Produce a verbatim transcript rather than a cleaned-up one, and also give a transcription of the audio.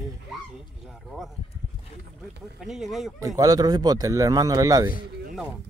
Y, y, y la Rosa. Venían ellos, pues. ¿Y cuál otro cipote? ¿El hermano de la Gladys? No.